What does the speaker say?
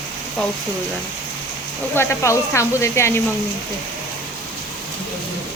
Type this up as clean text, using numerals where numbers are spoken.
पाऊस सुरू झाला. बघू आता पाऊस थांबू देते आणि मग निघते.